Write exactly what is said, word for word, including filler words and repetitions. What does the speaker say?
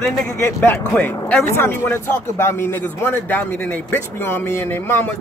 The nigga get back quick. Every time you wanna talk about me, niggas wanna die me, then they bitch be on me and they mama.